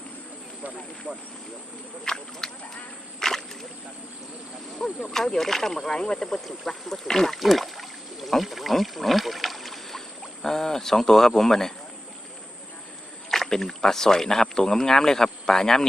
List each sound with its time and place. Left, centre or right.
1.1 s speech: right
2.0 s speech: left
3.2 s rowboat: centre
5.0 s speech: centre
6.2 s speech: centre
7.3 s rowboat: centre
10.4 s speech: centre
13.3 s speech: centre